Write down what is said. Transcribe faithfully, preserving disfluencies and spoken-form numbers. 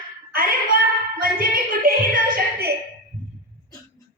अरे वा, म्हणजे मी कुठेही जाऊ शकते.